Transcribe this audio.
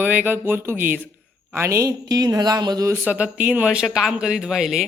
गोवेकर पोर्तुगीज आणि 3000 मजूर सतत 3 वर्ष काम करीत राहिले.